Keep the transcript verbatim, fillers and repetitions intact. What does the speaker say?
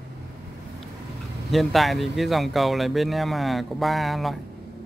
Hiện tại thì cái dòng cầu này bên em là có ba loại.